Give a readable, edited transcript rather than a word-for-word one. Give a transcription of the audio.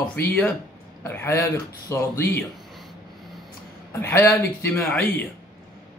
الحياة الاقتصادية، الحياة الاجتماعية.